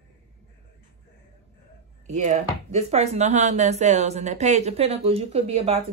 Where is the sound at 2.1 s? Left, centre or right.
Right.